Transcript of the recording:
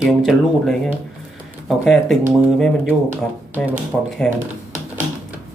เกลียวมันจะรูดอะไรเงี้ย เอาแค่ตึงมือไม่ให้มันโยกครับไม่ให้มันคลอนแคลน